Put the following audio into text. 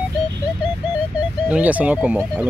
Ya sonó como